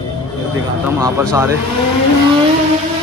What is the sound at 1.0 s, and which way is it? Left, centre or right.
Speech, centre.